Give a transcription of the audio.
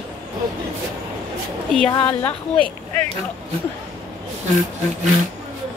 يا لهوي.